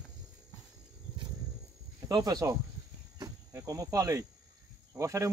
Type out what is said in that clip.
Então, pessoal, é como eu falei, eu gostaria